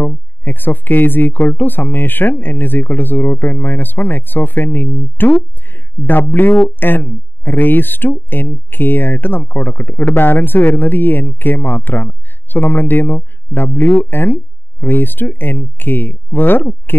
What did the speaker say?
X of k is equal to summation n is equal to 0 to n minus 1 x of n into W n raise to n k ആയിട്ട് നമുക്ക് അവിടെ കിട്ടും. ഇവിടെ balance വരുന്നത് ഈ N K മാത്രമാണ്. So നമ്മൾ എന്ത് ചെയ്യുന്നു? W n raise to n k, where k.